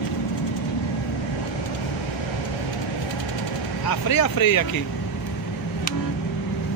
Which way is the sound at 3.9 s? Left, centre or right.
Left.